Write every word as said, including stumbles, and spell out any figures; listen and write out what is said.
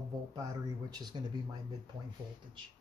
Volt battery, which is gonna be my midpoint voltage.